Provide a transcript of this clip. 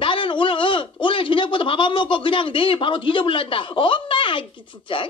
나는 오늘 저녁부터 밥 안 먹고 그냥 내일 바로 뒤져볼란다. 엄마, 진짜.